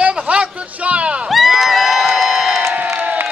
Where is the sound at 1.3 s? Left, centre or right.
Centre.